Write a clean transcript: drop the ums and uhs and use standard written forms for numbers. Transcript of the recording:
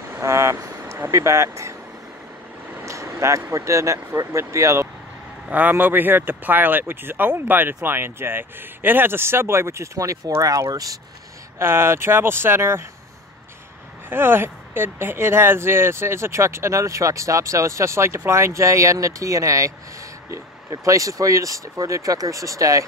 I'll be back. Back with the other. I'm over here at the Pilot, which is owned by the Flying J. It has a Subway, which is 24 hours. Travel center. It has it's a truck, another truck stop, so it's just like the Flying J and the TNA. There are places for the truckers to stay.